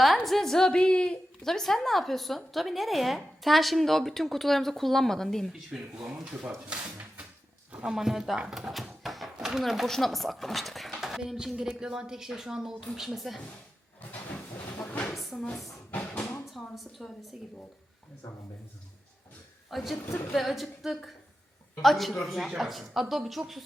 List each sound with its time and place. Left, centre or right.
0.0 s a woman's voice: centre
5.5 s a woman's voice: centre
7.9 s a woman's voice: centre
8.4 s chopping: centre
9.3 s a woman's voice: centre
14.1 s train: left
15.1 s a sound: centre
16.1 s a sound: centre
16.5 s a woman's voice: centre
19.7 s a woman's voice: centre